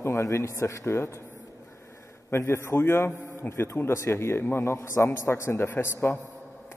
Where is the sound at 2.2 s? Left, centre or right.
Left.